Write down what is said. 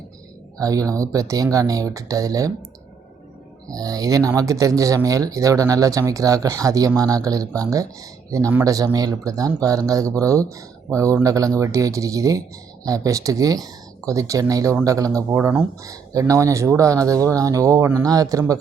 அவியல் இப்போ தேங்காய் எண்ணெயை விட்டுட்டு அதில் இது நமக்கு தெரிஞ்ச சமையல். இதை விட நல்லா சமைக்கிற ஆட்கள் அதிகமான ஆட்கள் இருப்பாங்க. இது நம்மட சமையல் இப்படி தான் பாருங்கள். அதுக்கு பிறகு உருண்டைக்கிழங்கு வெட்டி வச்சிருக்குது. பெஸ்ட்டுக்கு கொதிச்ச எண்ணெயில் உருண்டைக்கிழங்கு போடணும். எண்ணெய் கொஞ்சம் சூடானது பிறகு நான் கொஞ்சம் ஓவணுன்னா அதை திரும்ப.